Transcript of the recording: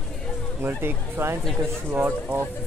I'm going to try and take a shot of